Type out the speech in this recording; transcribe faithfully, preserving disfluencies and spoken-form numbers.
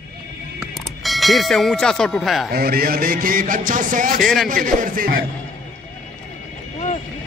फिर से ऊंचा शॉट उठाया और यह देखिए एक अच्छा शॉट छह रन के लिए।